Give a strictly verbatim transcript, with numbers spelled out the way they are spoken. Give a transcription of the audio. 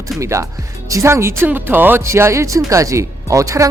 입니다. 지상 이 층부터 지하 일 층까지 어, 차량